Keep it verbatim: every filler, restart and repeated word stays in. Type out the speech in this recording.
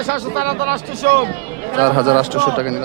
সাতশো চার হাজার আটশো। চার হাজার আটশো টাকা নিলাম।